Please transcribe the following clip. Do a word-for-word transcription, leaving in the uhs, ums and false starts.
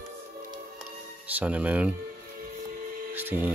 Sun and Moon. Steam.